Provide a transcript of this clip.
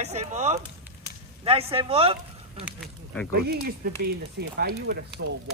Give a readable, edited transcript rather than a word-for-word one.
Nice and warm. Nice and warm. But you used to be in the CFA, you would have saw.